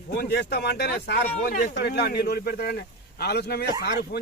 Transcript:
Phone చేస్తామంటేనే sir phone చేస్తాడు, ఇట్లా నీళ్ళు వదిలిపెడతాడని ఆలోచన మీద సార్ ఫోన్.